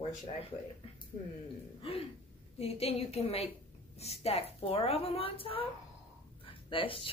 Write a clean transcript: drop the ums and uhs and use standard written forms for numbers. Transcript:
Where should I put it? Do you think you can make stack 4 of them on top? Let's